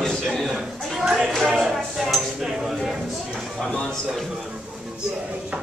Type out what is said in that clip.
I'm on site, but I'm inside.